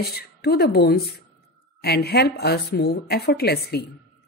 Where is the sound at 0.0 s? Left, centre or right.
Left.